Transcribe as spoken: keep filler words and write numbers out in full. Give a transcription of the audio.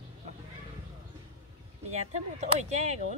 Bây giờ thấy một tôi che.